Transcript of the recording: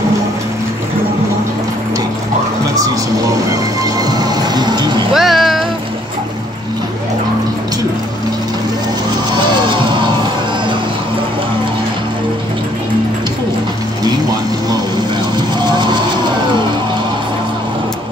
8. Let's see some low values. You're doing Whoa! 2, 4. We want low value.